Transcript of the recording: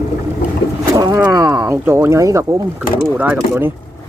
อ้าวจอใหญ่ครับผมคือลูได้กับตัวนี้